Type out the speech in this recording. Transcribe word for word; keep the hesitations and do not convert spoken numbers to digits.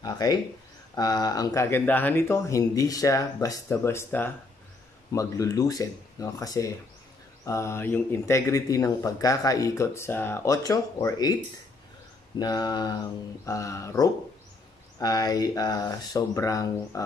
Okay? Uh, ang kagandahan nito, hindi siya basta-basta maglulusen, no? Kasi uh, yung integrity ng pagkakaikot sa eight or eight ng uh, rope ay uh, sobrang uh,